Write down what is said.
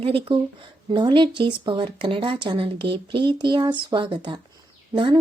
ಎಲ್ಲರಿಗೂ knowledge is power Kannada ಚಾನಲ್ಗೆ ಪ್ರೀತಿಯ ಸ್ವಾಗತ. ನಾನು.